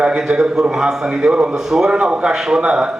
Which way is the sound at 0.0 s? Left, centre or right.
Centre.